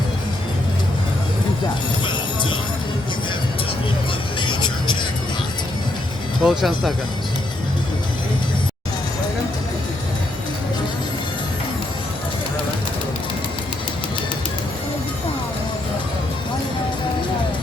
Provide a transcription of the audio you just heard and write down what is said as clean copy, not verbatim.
Güzel. Bol şanslar kardeşim.